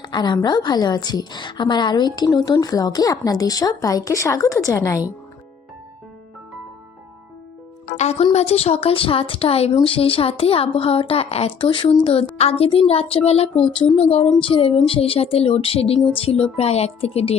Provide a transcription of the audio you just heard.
আর আমরাও ভালো আছি। আমার আরও একটি নতুন ভ্লগে আপনাদের সবাইকে স্বাগত জানাই। এখন বাজে সকাল 7টা এবং সেই সাথে আবহাওয়াটা এত সুন্দর। আগের দিন রাত্রেবেলা প্রচণ্ড গরম ছিল এবং সেই সাথে লোডশেডিংও ছিল প্রায় 1 থেকে 1.5।